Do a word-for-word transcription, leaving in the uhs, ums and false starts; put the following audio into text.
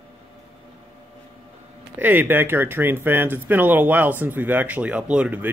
Hey, Backyard Terrain fans, it's been a little while since we've actually uploaded a video.